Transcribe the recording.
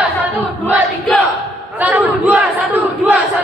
1 2 3 1 2 1 2.